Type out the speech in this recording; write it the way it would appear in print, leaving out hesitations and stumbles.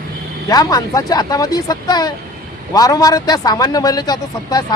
त्या माणसाच्या हातामध्ये ही सत्ता आहे. वारंवार त्या सामान्य महिलेच्या हातात सत्ता आहे.